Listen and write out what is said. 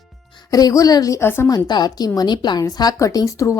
Regularly असं म्हणतात की मनी प्लांट्स हा कटिंग्स थ्रू.